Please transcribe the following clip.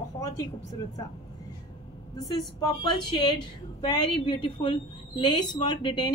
बहुत ही खूबसूरत सा। This is purple shade, very beautiful lace work detailing.